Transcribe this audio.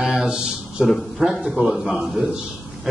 Has sort of practical advantage.